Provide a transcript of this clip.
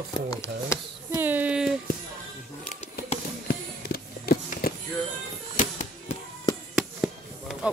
Four pairs. Yeah.